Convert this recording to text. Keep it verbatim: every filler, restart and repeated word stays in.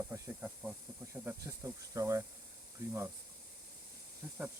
Pasieka w Polsce posiada czystą pszczołę primorską. Czysta.